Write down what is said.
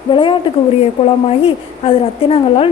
விளையாட்டுக்கு உரிய குளமாகி அது ரத்தினங்களால்.